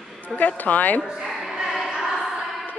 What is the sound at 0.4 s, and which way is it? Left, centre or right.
Speech, left.